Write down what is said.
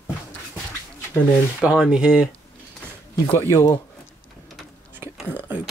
And then behind me here, you've got your, just get that open.